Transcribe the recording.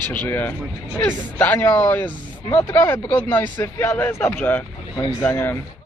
Się żyje. Jest tanio, jest no trochę brudno i syfie, ale jest dobrze, moim zdaniem.